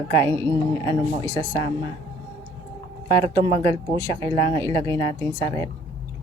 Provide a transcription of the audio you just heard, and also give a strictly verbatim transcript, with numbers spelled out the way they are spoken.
Pagkain ano mo isasama. Para tumagal po siya, kailangan ilagay natin sa ref.